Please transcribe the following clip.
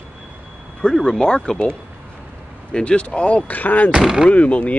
Pretty remarkable. And just all kinds of room on the